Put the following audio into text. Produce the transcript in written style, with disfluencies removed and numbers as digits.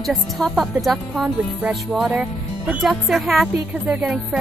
Just top up the duck pond with fresh water. The ducks are happy because they're getting fresh.